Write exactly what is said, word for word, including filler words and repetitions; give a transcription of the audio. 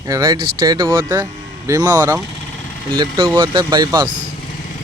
Right straight పోతే Bhimavaram, left పోతే bypass.